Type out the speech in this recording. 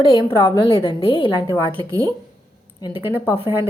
ఏం ప్రాబ్లం లేదండి ఇలాంటి వాటికి, ఎందుకంటే పఫ్ హ్యాండ్.